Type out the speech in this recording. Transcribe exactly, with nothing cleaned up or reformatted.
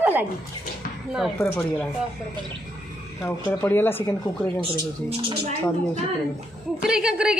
ତା ଉପରେ ପଡ଼ିଗଲା, ତା ଉପରେ ପଡ଼ିଗଲା। ସେ କେମିତି କୁକୁରେ କାଙ୍କୁରେ ହେଉଛି, ସରିଯାଉଛି। କୁକୁରେ କାଙ୍କୁରେ।